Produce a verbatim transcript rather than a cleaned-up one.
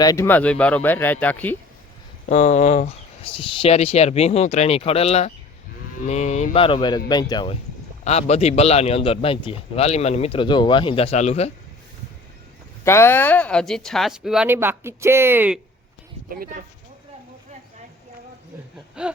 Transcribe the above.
રાતમાં જ હોય બારોબાર રાત આખી. અ, શેરી શેર ભીહું ત્રણેય ખડેલા ને બારોબાર જ બાંધ્યા હોય. આ બધી બલાની અંદર બાંધીએ. વાલીમાં મિત્રો જો વાહિંદા ચાલુ છે. કા હજી છાશ પીવાની બાકી છે તો મિત્રો.